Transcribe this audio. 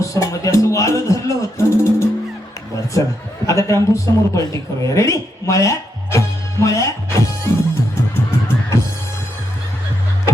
मध्ये असं वारं धरलं होतं. बरं चला, आता टेम्पो समोर पलटी करूया. रेडी? मळ्या मळ्या.